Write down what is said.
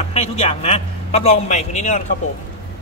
ให้ทุกอย่างนะ รับรองใหม่กว่านี้แน่นอนครับผม